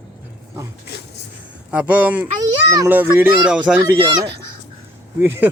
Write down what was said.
അപ്പം നമ്മൾ വീഡിയോ ഇവിടെ അവസാനിപ്പിക്കുകയാണ്. വീഡിയോ.